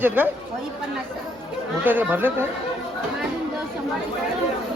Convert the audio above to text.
काय मोठे आहेत, भरले काय?